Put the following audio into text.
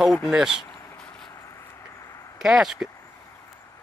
Holding this casket.